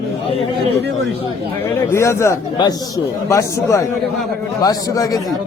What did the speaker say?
2000। 2200। 2200 কয়, 2200 কয় কেজি।